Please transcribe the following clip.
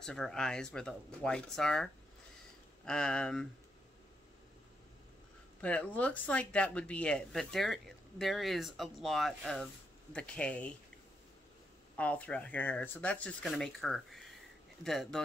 Of her eyes where the whites are. But it looks like that would be it. But there is a lot of the K all throughout her hair. So that's just going to make her, the